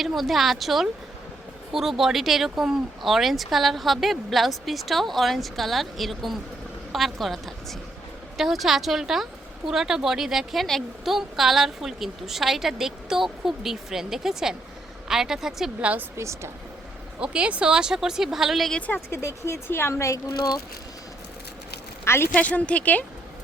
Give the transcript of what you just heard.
এর মধ্যে আঁচল, পুরো বডিটা এরকম অরেঞ্জ কালার হবে, ব্লাউজ পিসটাও অরেঞ্জ কালার এরকম পার করা থাকছে। এটা হচ্ছে আঁচলটা, পুরাটা বডি দেখেন একদম কালারফুল, কিন্তু শাড়িটা দেখতেও খুব ডিফারেন্ট, দেখেছেন? আর এটা থাকছে ব্লাউজ পিসটা। ওকে, সো আশা করছি ভালো লেগেছে। আজকে দেখিয়েছি আমরা এগুলো আলি ফ্যাশন থেকে।